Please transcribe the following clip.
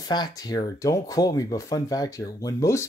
Fact here, don't quote me, but fun fact here. When most